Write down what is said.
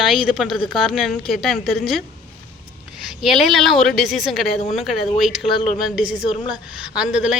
ஆகி இது பண்ணுறதுக்கு காரணம் என்னன்னு கேட்டால் எனக்கு தெரிஞ்சு இலையிலலாம் ஒரு டிசீஸும் கிடையாது, ஒன்றும் கிடையாது. ஒயிட் கலரில் ஒரு மாதிரி டிசீஸ் வரும்ல, அந்த இதெல்லாம்.